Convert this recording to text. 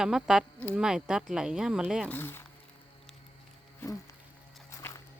มาตัดไม้ตัดไหลยามมื้อแลง